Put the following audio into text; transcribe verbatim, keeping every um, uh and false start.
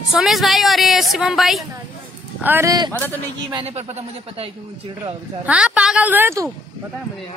सोमेश भाई और ये शिवम भाई। और मदद तो नहीं की मैंने, पर पता मुझे पता है कि वो चिढ़ रहा हो बेचारा। हाँ पागल रहे तू, पता है मुझे।